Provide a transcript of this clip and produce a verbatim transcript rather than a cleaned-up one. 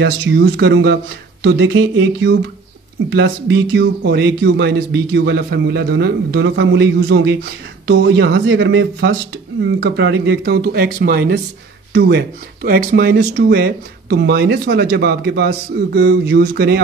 Just use करूँगा। तो देखें, a cube plus b cube और a cube minus b cube वाला फार्मूला, दोनों दोनों फार्मूले यूज़ होंगे। तो यहाँ से अगर मैं फर्स्ट का प्रोडक्ट देखता हूँ तो x minus two है, तो x minus two है, तो माइनस वाला जब आपके पास यूज़ करें।